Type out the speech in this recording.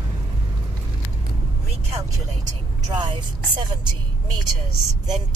Recalculating. Drive 70 meters, then.